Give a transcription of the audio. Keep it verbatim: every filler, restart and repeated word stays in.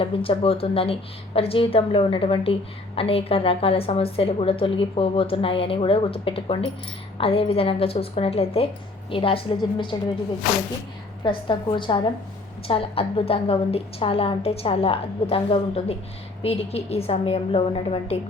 లభించబోతుందని, వారి జీవితంలో ఉన్నటువంటి అనేక రకాల సమస్యలు కూడా తొలగిపోబోతున్నాయని కూడా గుర్తుపెట్టుకోండి. అదేవిధంగా చూసుకున్నట్లయితే ఈ రాశిలో జన్మించినటువంటి వ్యక్తులకి ప్రస్తుత గోచారం చాలా అద్భుతంగా ఉంది. చాలా అంటే చాలా అద్భుతంగా ఉంటుంది. వీరికి ఈ సమయంలో ఉన్నటువంటి.